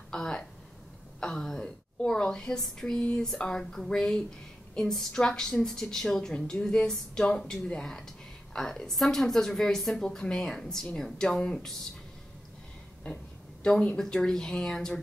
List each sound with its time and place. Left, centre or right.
0.1 s a woman's voice: centre
13.0 s speech: centre